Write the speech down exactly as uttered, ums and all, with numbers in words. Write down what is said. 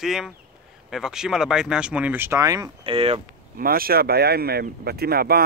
מבקשים על הבית מאה שמונים ושתיים. מה שהבעיה עם בתים מהבנק.